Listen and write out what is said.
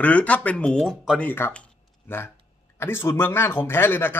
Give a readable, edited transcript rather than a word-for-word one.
หรือถ้าเป็นหมูก็นี่ครับนะ อันนี้สูตรเมืองน่านของแท้เลยนะค